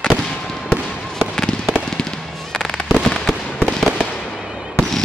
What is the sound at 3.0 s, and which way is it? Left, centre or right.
Fireworks, centre.